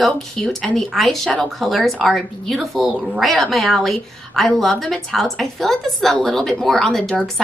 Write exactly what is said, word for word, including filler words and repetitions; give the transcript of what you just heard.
So cute, and the eyeshadow colors are beautiful, right up my alley. I love the metallics. I feel like this is a little bit more on the dark side.